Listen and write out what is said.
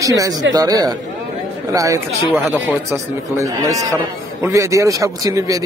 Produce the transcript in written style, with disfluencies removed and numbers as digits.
شي معز الدار ياك؟ لا عيط لك شي واحد أخويا اتصل بك، الله يسخر. والبيع ديالو شحال قلتي لي البيع؟